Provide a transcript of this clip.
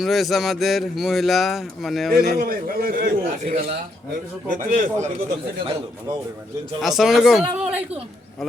রয়েছে আমাদের মহিলা, মানে উনি। আসসালামু আলাইকুম। আসসালামু আলাইকুম।